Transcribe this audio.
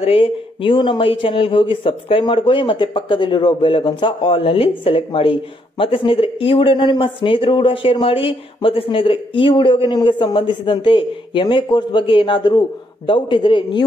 ನೀವು ನಮ್ಮ ಈ ಚಾನೆಲ್ಗೆ ಹೋಗಿ ಸಬ್ಸ್ಕ್ರೈಬ್ ಮಾಡ್ಕೊಳ್ಳಿ ಮತ್ತು ಪಕ್ಕದಲ್ಲಿರುವ ಬೆಲ್ ಐಕಾನ್ ಸಹ ಆಲ್ನಲ್ಲಿ ಸೆಲೆಕ್ಟ್ ಮಾಡಿ. ಮತ್ತು ಸ್ನೇಹಿತರೆ, ಈ ವಿಡಿಯೋನ ನಿಮ್ಮ ಸ್ನೇಹಿತರು ಕೂಡ ಶೇರ್ ಮಾಡಿ. ಮತ್ತು ಸ್ನೇಹಿತರೆ, ಈ ವಿಡಿಯೋಗೆ ನಿಮಗೆ ಸಂಬಂಧಿಸಿದಂತೆ MA course ಬಗ್ಗೆ ಏನಾದರೂ ಡೌಟ್ ಇದ್ದರೆ ನೀವು.